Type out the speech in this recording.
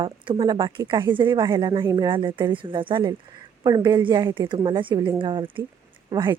तुम्हाला बाकी काही जरी व्हायला नाही मिळालं तरीसुद्धा चालेल, पण बेल जे आहे ते तुम्हाला शिवलिंगावरती व्हायचे.